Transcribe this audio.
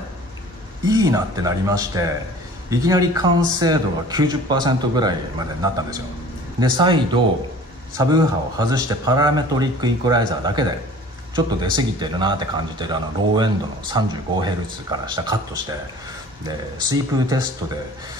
いいなってなりまして、いきなり完成度が 90% ぐらいまでになったんですよ。で、再度サブウーハーを外してパラメトリックイコライザーだけでちょっと出過ぎてるなって感じてるローエンドの 35Hz から下カットして、でスイープテストで。